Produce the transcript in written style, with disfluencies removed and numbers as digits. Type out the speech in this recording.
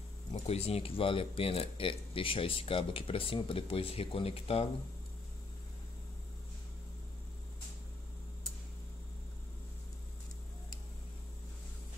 Uma coisinha que vale a pena é deixar esse cabo aqui para cima para depois reconectá-lo.